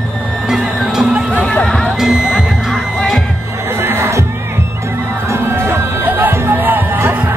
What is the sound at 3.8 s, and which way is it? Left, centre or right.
Crowd, right.